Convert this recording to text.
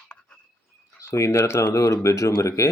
So இந்த இடத்துல வந்து ஒரு பெட்ரூம் இருக்குது.